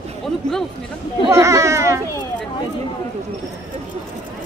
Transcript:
어느 부담 없습니다. 네.